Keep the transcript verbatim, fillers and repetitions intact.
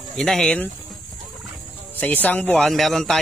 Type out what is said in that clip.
Inahin. Sa isang buwan, meron tayo.